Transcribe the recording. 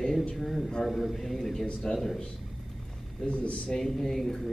They in turn harbor pain against others. This is the same pain.